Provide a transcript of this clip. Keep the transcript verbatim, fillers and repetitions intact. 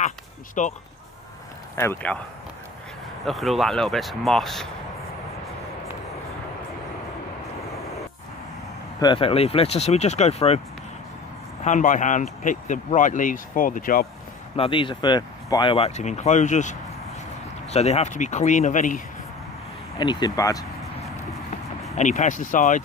Ah, I'm stuck. There we go. Look at all that little bits of moss. Perfect leaf litter. So we just go through, hand by hand, pick the right leaves for the job. Now these are for bioactive enclosures, so they have to be clean of any anything bad, any pesticides.